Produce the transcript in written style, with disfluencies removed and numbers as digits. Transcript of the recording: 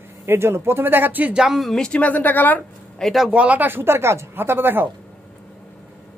এর জন্য প্রথমে দেখাচ্ছি জাম মিষ্টি ম্যাজেন্টা কালার। এটা গলাটা সুতার কাজ, হাতাটা দেখাও।